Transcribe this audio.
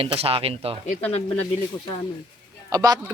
Benta sa akin to. Ito na nabili ko sa ano. Ah, bakit?